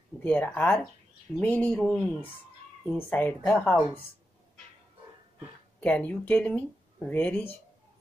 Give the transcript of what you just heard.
There are many rooms inside the house. Can you tell me where is